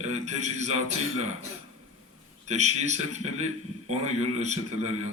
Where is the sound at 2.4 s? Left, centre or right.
Centre.